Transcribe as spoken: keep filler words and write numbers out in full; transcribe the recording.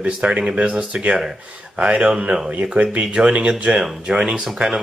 Be starting a business together. I don't know. You could be joining a gym, joining some kind of